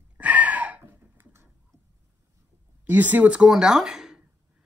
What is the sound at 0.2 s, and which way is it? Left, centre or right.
Gasp, centre.